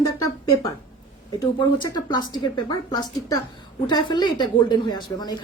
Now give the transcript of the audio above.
একটা পেপার, এটা উপর হচ্ছে একটা প্লাস্টিকের পেপার, প্লাস্টিকটা উঠায় ফেললে এটা গোল্ডেন হয়ে আসবে, মানে।